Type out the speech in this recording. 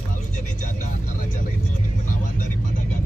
Lalu jadi janda karena janda itu lebih menawan daripada.